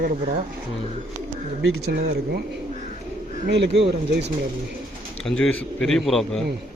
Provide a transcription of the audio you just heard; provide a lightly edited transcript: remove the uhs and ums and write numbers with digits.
புறா. இந்த பீக்கு சின்னதாக இருக்கும். மேலுக்கு ஒரு 5 வயசு மேலே இருக்கும். 5 வயசு பெரிய புறா. இப்போ.